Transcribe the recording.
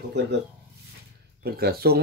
เพิ่นก็ส่ง